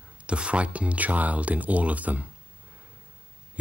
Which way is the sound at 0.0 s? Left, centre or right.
Right.